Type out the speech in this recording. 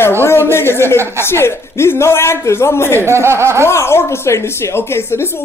Real niggas in the shit. These no actors. I'm like, why orchestrating this shit? Okay, so this is what